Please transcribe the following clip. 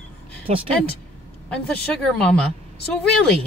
Plus 10. And I'm the sugar mama. So really?